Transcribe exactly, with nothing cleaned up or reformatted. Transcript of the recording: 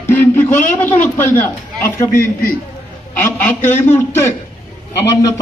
BNP করার মতো লোক পাই না আজকে। বিএনপি এই মুহূর্তে আমার নেতা।